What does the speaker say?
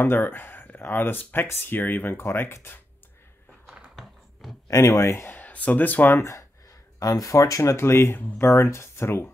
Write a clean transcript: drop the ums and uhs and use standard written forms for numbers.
Wonder, are the specs here even correct? Anyway, so this one unfortunately burned through.